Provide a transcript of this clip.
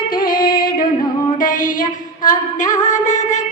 ಕೇಡು ನೋಡಯ್ಯ, ಅಜ್ಞಾನದ.